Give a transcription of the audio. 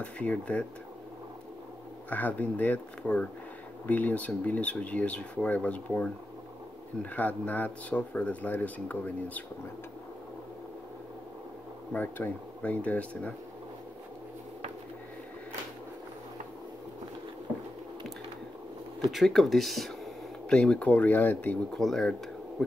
Fear death. I have been dead for billions and billions of years before I was born and had not suffered the slightest inconvenience from it. Mark Twain, very interesting, huh? The trick of this plane we call reality, we call Earth, we